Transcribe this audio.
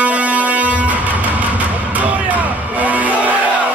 (no speech)